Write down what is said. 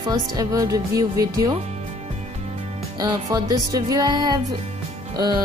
First ever review video. For this review I have